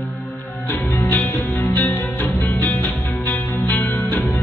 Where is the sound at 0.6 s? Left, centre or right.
Left.